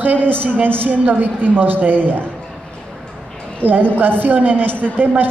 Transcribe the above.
Mujeres siguen siendo víctimas de ella. La educación en este tema es